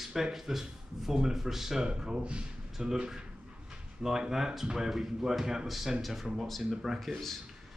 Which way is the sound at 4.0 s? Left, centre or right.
Centre.